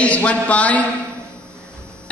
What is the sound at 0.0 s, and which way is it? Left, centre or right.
Speech, left.